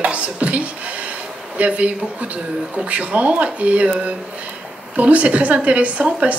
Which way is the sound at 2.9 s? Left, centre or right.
Right.